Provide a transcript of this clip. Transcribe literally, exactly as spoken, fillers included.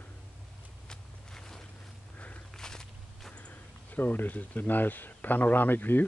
So this is the nice panoramic view.